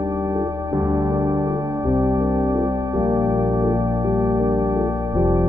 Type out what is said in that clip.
(no speech)